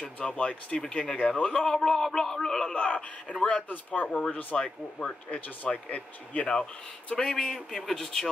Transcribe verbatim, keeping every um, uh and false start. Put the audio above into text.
Of like Stephen King again, like, oh, blah, blah, blah, blah, blah. And we're at this part where we're just like, we're, it's just like, it, you know, so maybe people could just chill.